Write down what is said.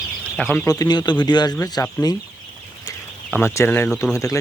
এখন প্রতিনিয়ত ভিডিও আসবে, চাপ নেই। আমার চ্যানেলে নতুন হয়ে থাকলে।